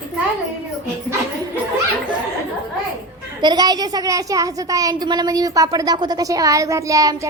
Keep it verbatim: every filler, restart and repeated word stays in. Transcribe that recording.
तर गाईज, सगळे असे हसत आहे आणि तुम्हाला म्हणजे मी पापड दाखवतो कसे वाळत घातले आहे आमच्या.